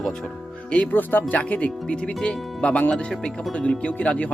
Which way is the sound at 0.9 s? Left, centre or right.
Left.